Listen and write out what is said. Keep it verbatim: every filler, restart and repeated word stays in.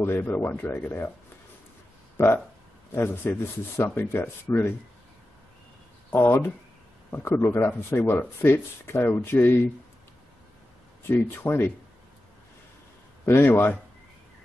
There, but I won't drag it out. But as I said, this is something that's really odd. I could look it up and see what it fits. K L G G twenty. But anyway,